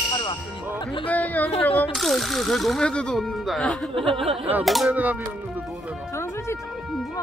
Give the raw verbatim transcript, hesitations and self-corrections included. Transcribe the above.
하러 왔습니다. 어, 김대현이라고 하면 또 웃기고 저희 노매드도 웃는다. 야, 야 노매드가 비웃는데 노매드. 저는 솔직히 조금 궁금한.